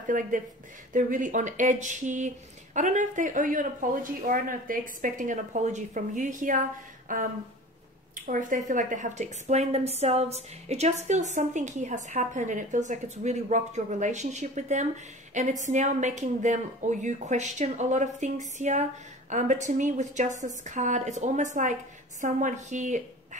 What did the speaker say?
I feel like they're really on edge here. I don't know if they owe you an apology, or I don't know if they're expecting an apology from you here, or if they feel like they have to explain themselves. It just feels something here has happened, and it feels like it's really rocked your relationship with them, and it's now making them or you question a lot of things here. But to me, with Justice card, it's almost like someone here